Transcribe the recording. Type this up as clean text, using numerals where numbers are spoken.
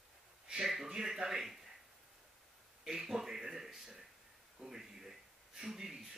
scelto direttamente, e il potere deve essere, come dire, suddiviso.